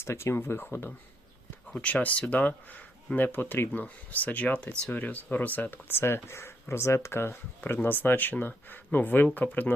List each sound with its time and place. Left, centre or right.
0.0 s speech: left
1.7 s speech: centre